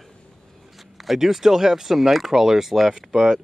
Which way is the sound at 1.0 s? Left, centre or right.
Centre.